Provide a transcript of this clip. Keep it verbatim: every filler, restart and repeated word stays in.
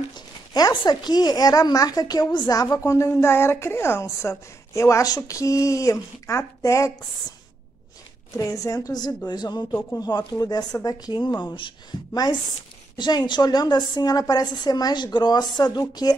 Essa aqui era a marca que eu usava quando eu ainda era criança. Eu acho que a Tex trezentos e dois, eu não tô com o rótulo dessa daqui em mãos. Mas, gente, olhando assim, ela parece ser mais grossa do que